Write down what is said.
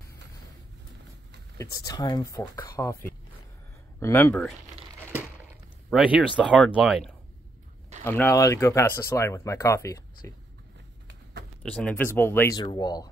It's time for coffee. Remember, right here's the hard line. I'm not allowed to go past this line with my coffee. See? There's an invisible laser wall.